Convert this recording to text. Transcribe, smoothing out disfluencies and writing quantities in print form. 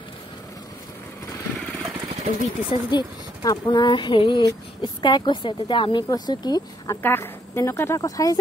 ব্ৰিটিছে যদি আপোনাৰ হেৰি স্কাই কৈছে, তেতিয়া আমি কৈছোঁ কি আকাশ, তেনেকুৱা এটা কথাই।